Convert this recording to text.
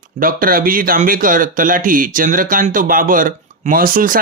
Doctor Abhijit Ambekar, तलाठी चंद्रकांत बाबर, महसूल.